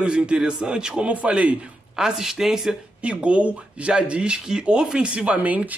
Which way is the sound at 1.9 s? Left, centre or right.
Centre.